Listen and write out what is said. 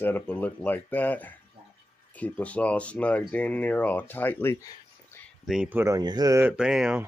Setup will look like that. Keep us all snugged in there all tightly. Then you put on your hood, bam.